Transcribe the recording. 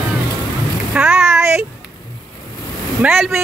Hi. Melvin.